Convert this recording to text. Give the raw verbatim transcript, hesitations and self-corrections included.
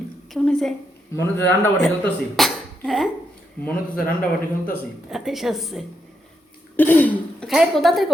কেমন হয়েছে? মনে হচ্ছে রান্না বাটি খেলতেছি। হ্যাঁ, মনে হচ্ছে রান্না বাটি খেলতেছি। আসছে খাই তাড়াতাড়ি।